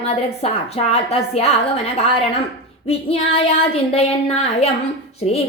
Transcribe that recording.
മദൃക് സാക്ഷാൽ തസ്യാഗമന കാരണം വിജ്ഞായ ചിന്തയന്നായം. ശ്രീ.